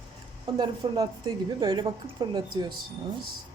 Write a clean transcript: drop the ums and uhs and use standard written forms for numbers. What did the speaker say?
Onların fırlattığı gibi böyle bakıp fırlatıyorsunuz.